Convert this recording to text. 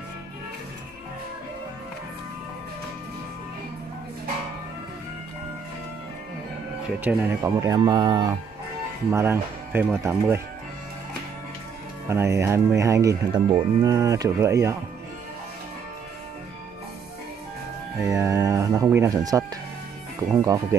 Phía trên này có một em Marantz PM80. Con này 22.000, tầm 4,5 triệu gì đó. Thì nó không ghi năm sản xuất, cũng không có phụ kiện.